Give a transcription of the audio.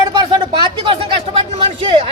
100% party కోసం కష్టపడిన మనిషి.